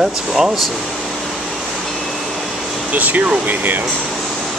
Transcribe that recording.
That's awesome. This here what we have.